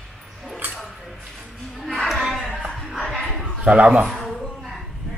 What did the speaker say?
Xà lông à.